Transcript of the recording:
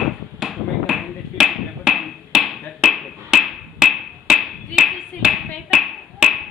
To make the 150 paper from that paper. This is silk paper.